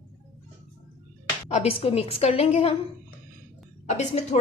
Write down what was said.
अब इसको मिक्स कर लेंगे हम। अब इसमें थोड़ा